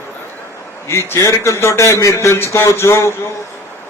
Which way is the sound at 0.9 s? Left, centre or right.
Left.